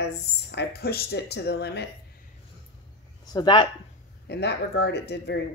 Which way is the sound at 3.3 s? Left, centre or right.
Left.